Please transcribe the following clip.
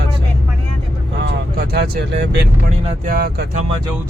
છે. હા, કથા છે એટલે બેનપણીના ત્યાં કથામાં જવું.